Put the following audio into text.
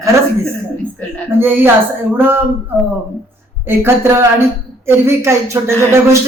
खरंच मिस करणार. मिस करणार. म्हणजे ही असं एवढं एकत्र आणि एरवी काही छोट्या छोट्या गोष्टी.